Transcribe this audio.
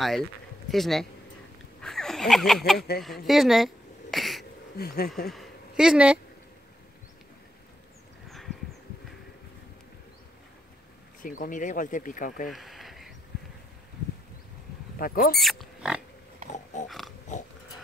A él. Cisne. Cisne. Cisne. Sin comida igual te pica, ¿o qué? ¿Paco?